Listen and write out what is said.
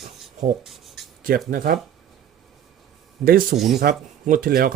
6 7นะครับ ได้0ครับงวดที่แล้ว